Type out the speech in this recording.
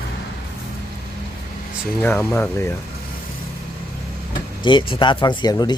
สวยงามมากเลยอะ เจ๊สตาร์ทฟังเสียงดูดิ